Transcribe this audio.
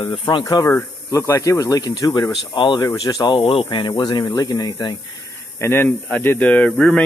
The front cover looked like it was leaking too, but it was all of it was just all oil pan. It wasn't even leaking anything. And then I did the rear main.